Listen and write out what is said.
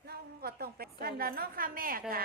เนาะก็ต้องไปสั่นแล้วเนาะค่ะแม่ค่ะ